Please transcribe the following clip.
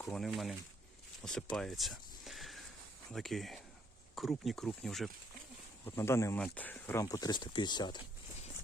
Вони в мене осипаються. Такі крупні-крупні вже, от на даний момент грам по 350.